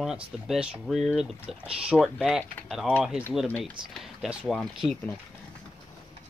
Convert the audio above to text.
Fronts, the best rear, the short back at all his littermates. That's why I'm keeping them.